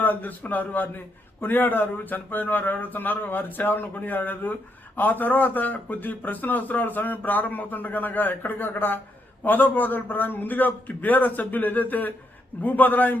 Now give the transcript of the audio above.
తెలుసుకున్నారు, వారిని కొనియాడారు. చనిపోయిన వారు ఎవరైతున్నారో వారి సేవలను కొనియాడారు. ఆ తర్వాత కొద్ది ప్రశ్నోత్తరాల సమయం ప్రారంభమవుతుండగా ఎక్కడికక్కడ వాదోపవాదాలు ప్రారంభం. ముందుగా బీఆర్ఎస్ సభ్యులు ఏదైతే భూ బదలాయింపు.